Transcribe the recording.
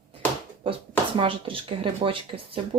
Підсмажу трішки грибочки з цибулею.